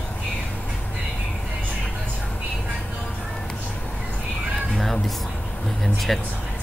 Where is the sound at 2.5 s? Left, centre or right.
Centre.